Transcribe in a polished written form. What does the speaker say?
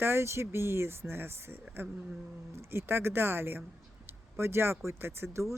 Процвітаючий бізнес і так далі. Подякуйте, це дуже.